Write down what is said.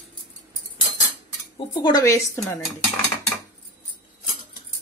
ఉప్పు కూడా వేస్తున్నానండి.